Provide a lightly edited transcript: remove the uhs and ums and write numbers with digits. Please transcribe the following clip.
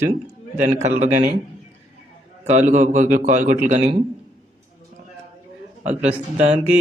దాని కలర్ కానీ కాలు కొట్లు కానీ అది ప్రస్తుతానికి.